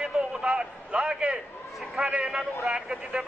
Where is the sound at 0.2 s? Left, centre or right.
Centre.